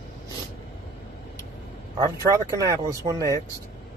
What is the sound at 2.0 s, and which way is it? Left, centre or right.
Speech, centre.